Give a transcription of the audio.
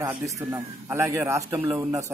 ప్రార్థిస్తున్నాం. అలాగే రాష్ట్రంలో ఉన్న